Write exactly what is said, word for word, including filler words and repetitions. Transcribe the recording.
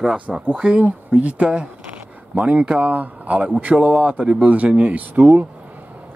Krásná kuchyň, vidíte, malinká, ale účelová, tady byl zřejmě i stůl.